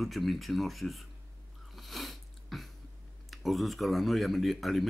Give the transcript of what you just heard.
Ce mincinoși. O zis că la noi alimentele.